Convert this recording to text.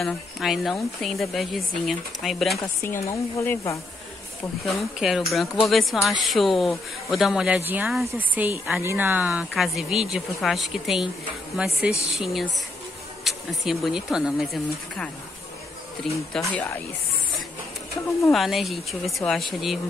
Aí não tem da begezinha. Aí branca assim eu não vou levar, porque eu não quero branco. Vou ver se eu acho. Vou dar uma olhadinha. Ah, já sei. Ali na Casa e Vídeo, porque eu acho que tem umas cestinhas. Assim, é bonitona, mas é muito caro. R$ 30. Então vamos lá, né, gente? Vou ver se eu acho ali.